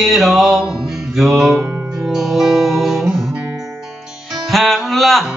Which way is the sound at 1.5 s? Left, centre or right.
Right.